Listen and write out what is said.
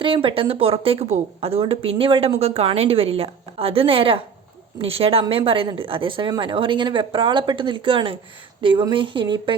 എത്രയും പെട്ടെന്ന് പുറത്തേക്ക് പോകും. അതുകൊണ്ട് പിന്നെ ഇവളുടെ മുഖം കാണേണ്ടി വരില്ല. അത് നേരാ, നിഷയുടെ അമ്മയും പറയുന്നുണ്ട്. അതേസമയം മനോഹർ ഇങ്ങനെ വെപ്രാളപ്പെട്ട് നിൽക്കുകയാണ്. ദൈവമേ, ഇനിയിപ്പം